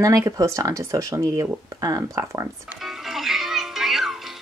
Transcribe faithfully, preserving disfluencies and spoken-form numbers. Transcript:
And then I could post it onto social media um, platforms.